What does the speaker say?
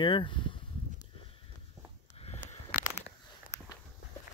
Here.